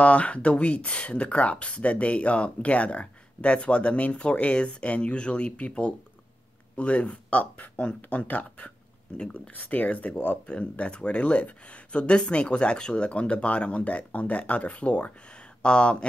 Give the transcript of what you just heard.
The wheat and the crops that they gather. That's what the main floor is, and usually people live up on top. The stairs, they go up, and that's where they live. So this snake was actually like on the bottom on that other floor. And